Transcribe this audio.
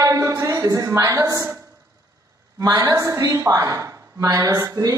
Into 3, this is minus 3 pi, minus 3.